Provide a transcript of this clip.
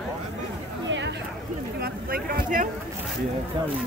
Yeah. You want the blanket on too? Yeah, tell me.